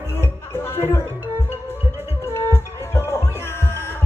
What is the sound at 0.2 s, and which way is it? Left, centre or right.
Music, left.